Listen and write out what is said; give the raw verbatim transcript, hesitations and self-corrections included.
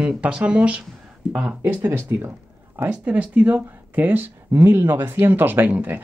Pasamos a este vestido, a este vestido que es mil novecientos veinte.